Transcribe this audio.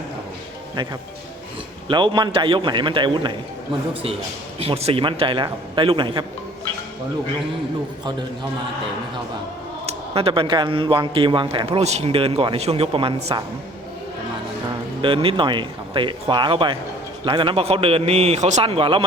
ครับผม นะครับ แล้วมั่นใจยกไหน มั่นใจอาวุธไหน มันยกสี่ครับ หมดสี่มั่นใจแล้ว ได้ลูกไหนครับ ก็ลูกล้มลูกเขาเดินเข้ามาเตะไม่เข้าบ้าง น่าจะเป็นการวางเกมวางแผนเพราะเราชิงเดินก่อนในช่วงยกประมาณ3 ประมาณนั้น เดินนิดหน่อย ครับผม เตะขวาเข้าไป หลังจากนั้นพอเขาเดินนี่เขาสั้นกว่าแล้ว